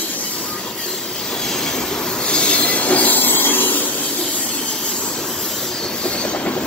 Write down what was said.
(no speech)